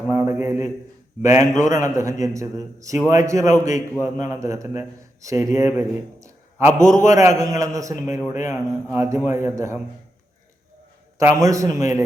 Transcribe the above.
കർണാടകയിൽ ബാംഗ്ലൂരാണ് അദ്ദേഹം ജനിച്ചത്. ശിവാജി റാവു ഗെയ്ക്വാദ് എന്നാണ് അദ്ദേഹത്തിന്റെ ശരിയായ പേര്. അപൂർവ രാഗങ്ങൾ എന്ന സിനിമയിലൂടെയാണ് ആദ്യമായി അദ്ദേഹം തമിഴ് സിനിമയിലേക്ക്.